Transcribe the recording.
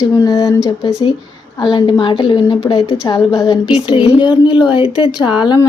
ఉన్నదని చెప్పేసి అలాంటి మాటలు విన్నప్పుడు అయితే చాలా బాగా అనిపిస్తుంది. ఈ ట్రైన్ జర్నీలో అయితే చాలా.